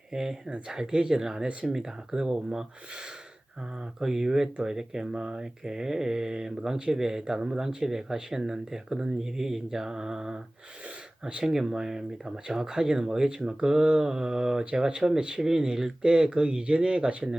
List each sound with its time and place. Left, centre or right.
0.1 s speech: centre
4.0 s speech: centre; by 17.2 s right